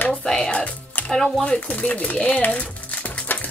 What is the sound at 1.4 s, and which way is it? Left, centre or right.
Speech, left.